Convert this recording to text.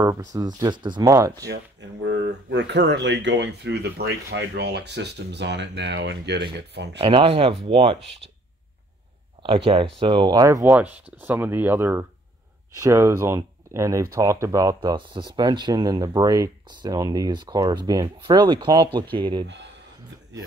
Purposes just as much. Yep, and we're currently going through the brake hydraulic systems on it now and getting it functional. And I have watched, okay, so I've watched some of the other shows on, and they've talked about the suspension and the brakes on these cars being fairly complicated. Yeah.